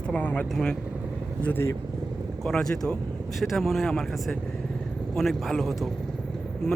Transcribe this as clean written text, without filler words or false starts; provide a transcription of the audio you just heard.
মাধ্যমে যদি করা যেত, সেটা মনে হয় আমার কাছে অনেক ভালো হতো।